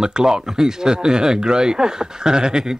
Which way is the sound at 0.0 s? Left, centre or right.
Centre.